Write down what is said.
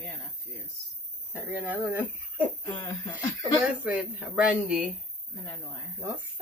Rihanna face. Rihanna alone. Come here, said Brandy. I don't know her. No.